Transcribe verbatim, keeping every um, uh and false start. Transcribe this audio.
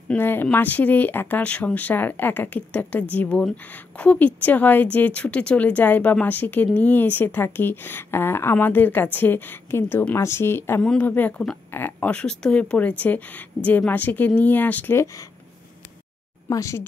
মাসির এই একার সংসার, একাকিত্ব একটা জীবন, খুব ইচ্ছে হয় যে ছুটে চলে যায় বা মাসিকে নিয়ে এসে থাকি আমাদের কাছে, কিন্তু মাসি এমনভাবে এখন অসুস্থ হয়ে পড়েছে যে মাসিকে নিয়ে আসলে মাসির।